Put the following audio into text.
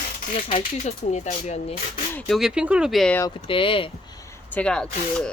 진짜 잘 키우셨습니다, 우리 언니. 요게 핑클루비예요. 그때 제가 그